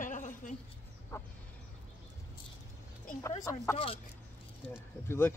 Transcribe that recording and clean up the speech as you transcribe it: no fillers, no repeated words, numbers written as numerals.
Dang, hers are dark. Yeah, if you look.